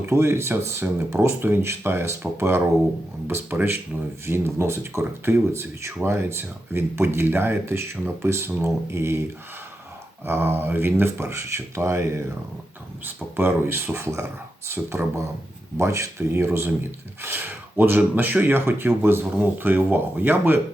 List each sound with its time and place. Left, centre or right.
0.0 s speech: right
10.2 s speech: right
13.1 s speech: right
15.0 s speech: right
15.8 s speech: right
19.2 s speech: right